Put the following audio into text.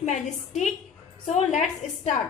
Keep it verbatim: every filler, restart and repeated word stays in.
Matchstick. So let's start.